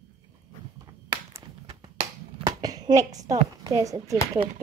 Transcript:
Next up, there's a little.